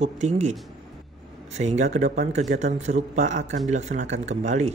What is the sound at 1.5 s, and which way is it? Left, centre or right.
Speech, right.